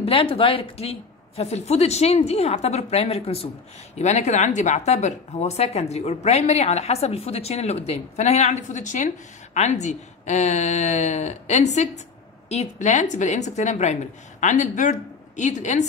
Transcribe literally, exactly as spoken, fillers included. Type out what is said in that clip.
Plant directly، ففي ال food chain دي هعتبره primary consumer. يبقى أنا كده عندي بعتبر هو secondary or primary على حسب ال food chain اللي قدامي. فأنا هنا عندي food chain، عندي insect eat plant، يبقى ال insect هنا primary. عندي ال bird eat ال insect.